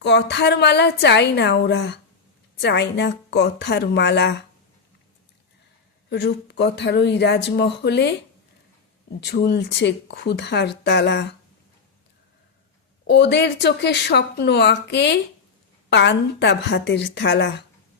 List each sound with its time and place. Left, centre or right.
0.0 s speech: left
6.1 s speech: left
9.2 s speech: left
13.1 s speech: left